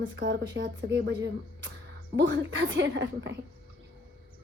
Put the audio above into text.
नमस्कार, कसे आहात सगळे? बोलताच येणार नाही.